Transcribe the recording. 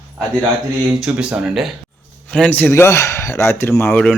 అది రాత్రి చూపిస్తానండి ఫ్రెండ్స్. ఇదిగో రాత్రి మా ఆవిడ.